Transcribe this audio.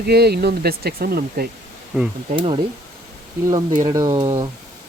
ಇನ್ನೊಂದು best example ನಮ್ಮ ಕೈ. ನಮ್ಮ ಕೈ ನೋಡಿ, ಇಲ್ಲೊಂದು ಎರಡು.